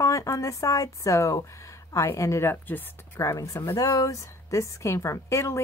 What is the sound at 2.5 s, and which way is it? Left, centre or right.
Speech, left.